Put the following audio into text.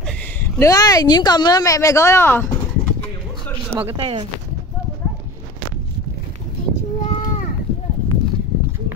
Đứng ơi, nhím cầm mẹ mẹ gỡ rồi. Bỏ cái tay rồi. Thấy chưa?